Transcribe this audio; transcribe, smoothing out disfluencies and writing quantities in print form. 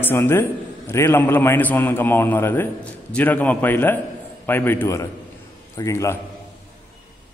வந்து ரியல் நம்பரில் -1, 1 வராது, 0, பையில் π/2 வராது. ஓகேங்களா?